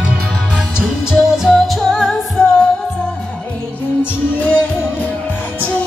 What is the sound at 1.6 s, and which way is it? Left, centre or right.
Music, centre.